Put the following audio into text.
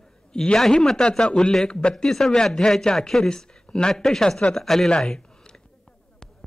याही मताचा उल्लेख 32व्या अध्यायाच्या अखेरीस नाट्यशास्त्रात आलेला आहे.